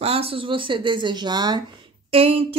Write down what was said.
Passos você desejar entre